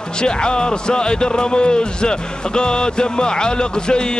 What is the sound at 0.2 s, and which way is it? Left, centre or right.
Speech, left.